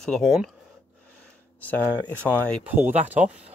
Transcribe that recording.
For the horn. So if I pull that off,